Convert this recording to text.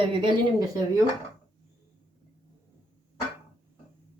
Seviyor, gelinim de seviyor.